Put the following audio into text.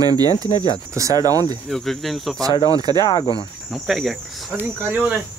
Meio ambiente, né, viado? Tu sai da onde? Eu cliquei no sofá. Sai da onde? Cadê a água, mano? Não pegue, Hércules. Quase encalhou, né?